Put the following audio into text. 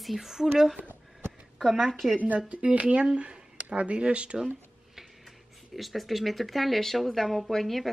C'est fou, là, comment que notre urine... Attendez, là, je tourne. Parce que je mets tout le temps les choses dans mon poignet.